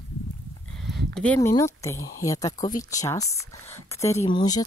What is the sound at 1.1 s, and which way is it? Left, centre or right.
Speech, centre.